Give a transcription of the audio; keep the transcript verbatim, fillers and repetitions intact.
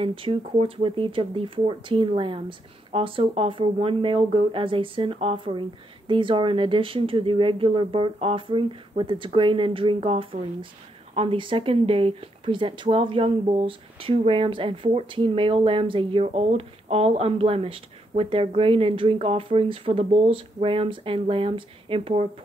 And two quarts with each of the fourteen lambs. Also offer one male goat as a sin offering. These are in addition to the regular burnt offering with its grain and drink offerings. On the second day, present twelve young bulls, two rams, and fourteen male lambs a year old, all unblemished, with their grain and drink offerings for the bulls, rams, and lambs in